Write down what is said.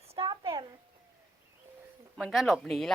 Stop him. มันก็หลบหนี